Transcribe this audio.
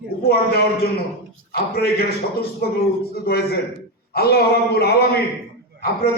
উপহার দেওয়ার জন্য আপনারা এখানে স্বতঃস্ফূর্তভাবে উপস্থিত হয়েছেন। আল্লাহ রাব্বুল আলামিন আপনাদের।